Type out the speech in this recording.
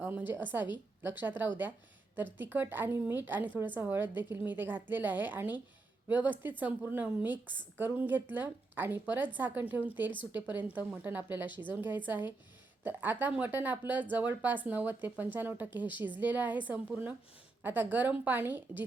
म्हणजे असावी, लक्षात राहू द्या. तर तिखट आणि मीठ आणि थोडंसं हळद देखील मी इथे घातलेलं आहे आणि व्यवस्थित संपूर्ण मिक्स करून घेतलं आणि परत झाकण ठेवून तेल सुटेपर्यंत मटण आपल्याला शिजवून घ्यायचं आहे. तर आता मटण आपलं जवळपास 90 ते 95% हे शिजलेलं आहे संपूर्ण. आता गरम पाणी.